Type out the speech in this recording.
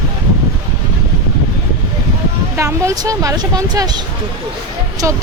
দাম বলছো 1250, 14।